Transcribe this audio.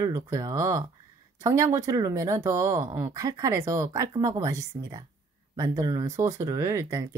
넣고요. 청양고추를 넣으면 더 칼칼해서 깔끔하고 맛있습니다. 만들어 놓은 소스를 일단 이렇게.